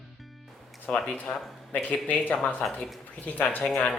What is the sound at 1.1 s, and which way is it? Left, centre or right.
Speech, left.